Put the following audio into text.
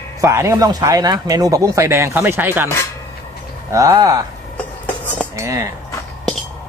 ฝานี่ก็ไม่ต้องใช้นะ เมนูผักบุ้งไฟแดงเขาไม่ใช้กัน นี่